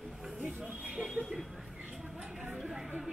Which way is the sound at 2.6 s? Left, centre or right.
Centre.